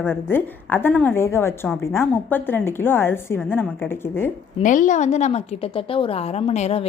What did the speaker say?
வருது. அதை நம்ம வேக வச்சோம் அப்படின்னா 32 கிலோ அரிசி வந்து நமக்கு கிடைக்கிது. நெல்லை வந்து நம்ம கிட்டத்தட்ட ஒரு அரை மணி நேரம்.